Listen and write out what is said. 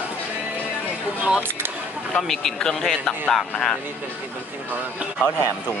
หมูปรุงรส ก็มีกลิ่นเครื่องเทศต่างๆนะฮะ นี่เป็นน้ำจิ้มเขา เขาแถมถุง